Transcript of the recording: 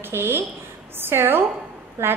Okay, so let's